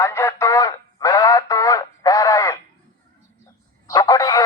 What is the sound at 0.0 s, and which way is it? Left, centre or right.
Radio, centre.